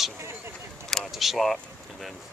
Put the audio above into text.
To slot, and then